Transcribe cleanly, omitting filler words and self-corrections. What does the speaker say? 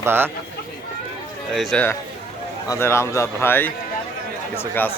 এই যে আমাদের আমজাদ ভাই কিছু গাছ।